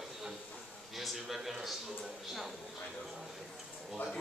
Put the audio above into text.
You guys hear back there? No. I know.